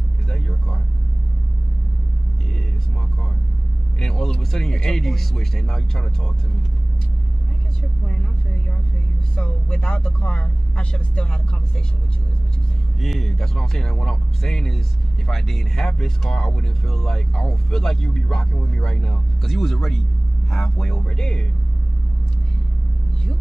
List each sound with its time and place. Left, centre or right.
0.3 s vehicle: centre
4.0 s speech: centre
8.1 s vehicle: centre
9.3 s speech: left
13.0 s speech: centre